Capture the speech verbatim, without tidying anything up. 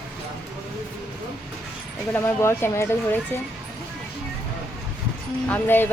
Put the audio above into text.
এবার আমার বর ক্যামেরাটা ধরেছে। আমরা এবার।